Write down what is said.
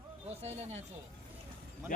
गोसाईला न्यायचं.